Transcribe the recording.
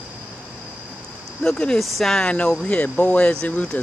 Look at this sign over here, Boaz and Ruth.